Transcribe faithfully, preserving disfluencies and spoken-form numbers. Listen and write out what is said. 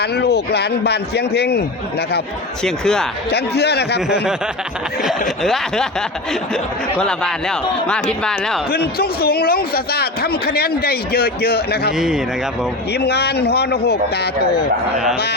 านลูกหลานบ้านเชียงเพ็งนะครับ เชียงเครือ จังเครือนะครับผม เออคนละบ้านแล้ว มาผิดบ้านแล้ว ขึ้นสูงสูงๆลงซาซาทำคะแนนได้เยอะๆนะครับ นี่นะครับผม ทีมงานฮอนหกตาโต ครับ